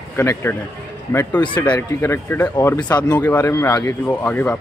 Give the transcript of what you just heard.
Connected है। Metro इससे directly connected है। और भी साधनों के बारे में मैं आगे।